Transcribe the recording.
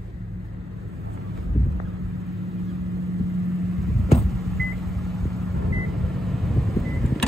(no speech)